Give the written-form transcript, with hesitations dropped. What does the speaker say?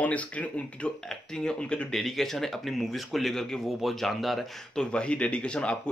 On screen उनकी जो acting है, उनका जो डेडिकेशन है अपनी मूवीज को लेकर के, वो बहुत जानदार है। तो वही डेडिकेशन आपको।